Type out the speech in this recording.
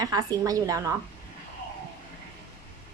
คะ สิงมาอยู่แล้วเนาะ